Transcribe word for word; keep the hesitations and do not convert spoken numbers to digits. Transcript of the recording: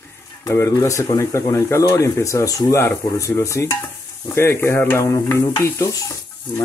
La verdura se conecta con el calor y empieza a sudar, por decirlo así. Ok, hay que dejarla unos minutitos.